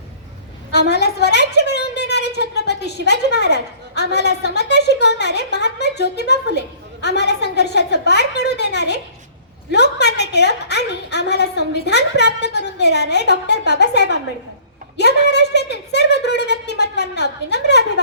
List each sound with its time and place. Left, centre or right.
0.7 s a woman's voice: left